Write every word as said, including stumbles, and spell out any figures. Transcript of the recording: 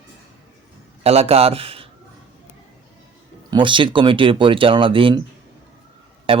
এলাকার মসজিদ কমিটির পরিচালনাধীন।